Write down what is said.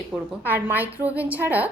করব। আর মাইক্রোওভেন ছাড়া।